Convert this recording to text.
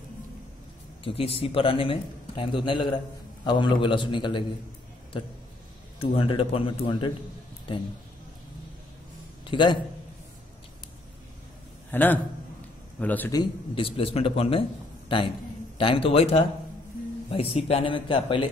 क्योंकि सी पर आने में टाइम तो उतना ही लग रहा है। अब हम लोग वेलोसिटी निकाल लेंगे तो 200 अपॉन में 210, ठीक है, है ना। Velocity displacement upon में टाइम, टाइम तो वही था भाई, सी पे आने में क्या पहले।